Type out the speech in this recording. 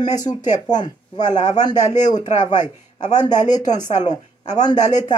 Mets sur tes pommes, voilà, avant d'aller au travail, avant d'aller ton salon, avant d'aller.